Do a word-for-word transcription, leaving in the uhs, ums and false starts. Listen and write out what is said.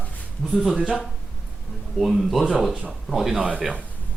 무슨 소재죠? 온도죠, 그렇죠? 그럼 어디 나와야 돼요?